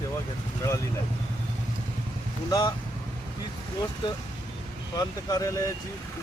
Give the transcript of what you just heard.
सेवा मिळाली नाही. पुन्हा तीच गोष्ट प्रांत कार्यालयाची.